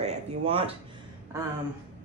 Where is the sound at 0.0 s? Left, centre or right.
Centre.